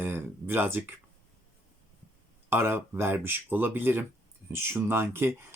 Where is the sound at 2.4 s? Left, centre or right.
Right.